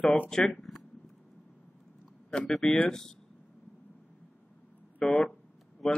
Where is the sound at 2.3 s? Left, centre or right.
Centre.